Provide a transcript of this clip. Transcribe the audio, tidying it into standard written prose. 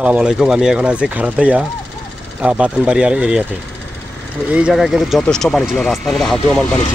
আসসালামু আলাইকুম। আমি এখন আছি খারাতাইয়া বাতানবাড়িয়ার এরিয়াতে। তো এই জায়গায় কিন্তু যথেষ্ট পানি ছিল, রাস্তার মধ্যে হাঁটু সমান পানি ছিল।